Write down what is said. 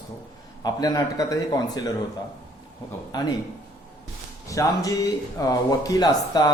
आपल्या नाटकातही काउन्सिलर होता. हो. आणि श्यामजी वकील असतात.